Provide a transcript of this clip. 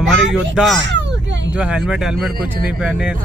हमारे योद्धा जो हेलमेट कुछ नहीं पहने।